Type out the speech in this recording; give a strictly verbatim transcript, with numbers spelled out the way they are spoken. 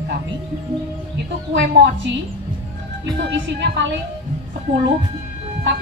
Kami itu kue mochi itu isinya paling sepuluh. Tapi.